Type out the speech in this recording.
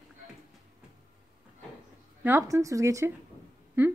Ne yaptın süzgeci? Hı?